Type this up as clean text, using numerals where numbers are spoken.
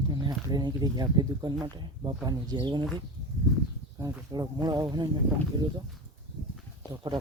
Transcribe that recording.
અને આપણે નીકળી ગયા આપણી દુકાન માટે. બાપાની જે આવ્યો નથી, કારણ કે થોડોક મોડો આવવાનો મેં ફોન કર્યો હતો, તો ફટાફટ.